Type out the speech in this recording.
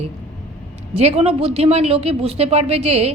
যে কোনো বুদ্ধিমান লোকই বুঝতে পারবে যে।